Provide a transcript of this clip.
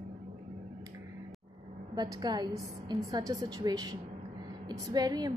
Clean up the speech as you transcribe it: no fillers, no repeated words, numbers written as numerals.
But guys, in such a situation, it's very